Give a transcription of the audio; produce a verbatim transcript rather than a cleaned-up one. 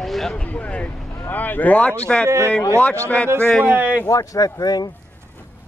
Watch that thing, watch that thing, watch that thing.